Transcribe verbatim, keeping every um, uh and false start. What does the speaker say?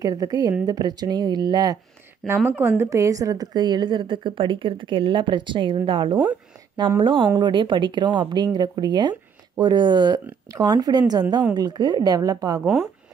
படிக்கிறதுக்கு எந்த பிரச்சனையும் இல்லை. நமக்கு வந்து பேசுகிறதுக்கு, எழுதுறதுக்கு, படிக்கிறதுக்கு எல்லா பிரச்சனை இருந்தாலும் நம்மளும் அவங்களோடய படிக்கிறோம் அப்படிங்கிறக்கூடிய ஒரு கான்ஃபிடென்ஸ் வந்து அவங்களுக்கு டெவலப் ஆகும்.